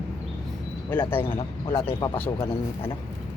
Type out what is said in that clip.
Wala tayong ano, wala tayong papasukan ng ano.